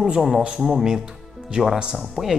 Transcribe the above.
Vamos ao nosso momento de oração. Põe aí.